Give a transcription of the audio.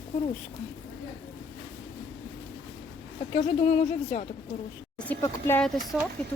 Кукурузку. Так я вже думаю, може взяти кукурузку. Типа купляєте сок і тут.